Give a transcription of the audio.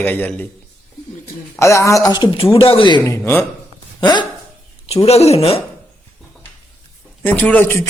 ಕೈಯಲ್ಲಿ ಅದು ಅಷ್ಟು ಚೂಡಾಗುದೇನು ನೀನು? ಹಾ, ಚೂಡಾಗುದೇನು ನೀನು? ಚೂಡ.